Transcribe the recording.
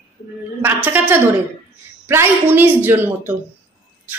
বাচ্চা কাচ্চা ধরে প্রায় 19 জন মতো।